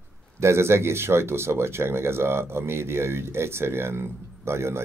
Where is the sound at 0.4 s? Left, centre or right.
Right.